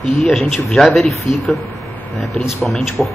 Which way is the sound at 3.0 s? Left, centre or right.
Centre.